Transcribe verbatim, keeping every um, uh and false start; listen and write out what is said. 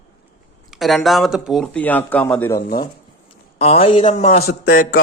രണ്ടാമത്തെ പൂർത്തിയാക്കാം. അതിലൊന്ന്, ആയിരം മാസത്തേക്കാൾ.